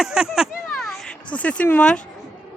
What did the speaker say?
Su sesi mi var?